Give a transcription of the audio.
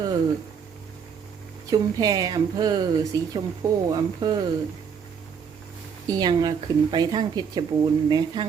ชุมแพอำเภอสีชมพูอำเภอ อีหยังละขึ้นไปทางเพชรบูรณ์แหมทาง